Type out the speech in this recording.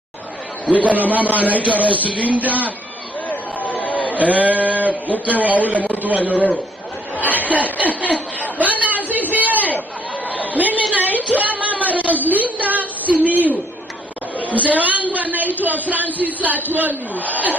Niko na mama anaitwa Roselinda, mke wa ule mtu wa Nyororo. Bwana asifiwe. Mimi naitwa Mama Roselinda Simiyu. Mzee wangu anaitwa Francis Atwoli.